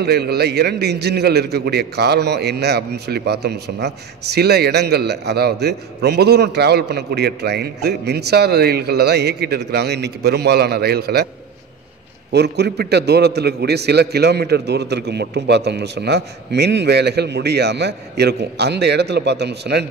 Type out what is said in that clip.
ரயில்களில் 2 இன்ஜின்கள் இருக்கக்கூடிய காரணம் என்ன அப்படின்னு சொல்லி பார்த்தோம்னு சொன்னால், சில இடங்களில் அதாவது ரொம்ப தூரம் ட்ராவல் பண்ணக்கூடிய ட்ரெயின் மின்சார ரயில்களில் தான் இயக்கிட்டு இருக்கிறாங்க இன்றைக்கி பெரும்பாலான ரயில்களை. ஒரு குறிப்பிட்ட தூரத்தில் இருக்கக்கூடிய சில கிலோமீட்டர் தூரத்திற்கு மட்டும் பார்த்தோம்னு சொன்னால் மின் வேலைகள் முடியாமல் இருக்கும். அந்த இடத்துல பார்த்தோம்னு சொன்னால்.